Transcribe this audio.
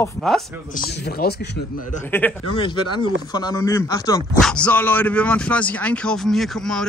Was? Das wird rausgeschnitten, Alter. Junge, ich werde angerufen von Anonym. Achtung. So, Leute, wir waren fleißig einkaufen hier. Guck mal,